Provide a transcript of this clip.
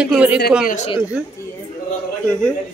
نوريكم.